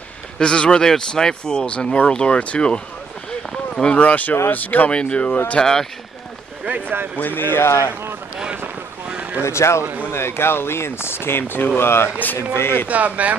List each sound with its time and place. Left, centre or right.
0.4 s speech: centre
3.8 s speech: left
5.6 s speech: centre
7.2 s speech: left
9.0 s vehicle: right
9.4 s speech: left
10.1 s speech: left
12.5 s speech: left
12.8 s speech: right